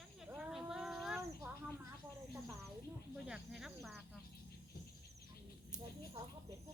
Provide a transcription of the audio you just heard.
เอ้ยพอเฮามาพอได้สบายเนาะ บ่อยากให้ลำบากหรอก เดี๋ยวที่เขาก็เป็นผู้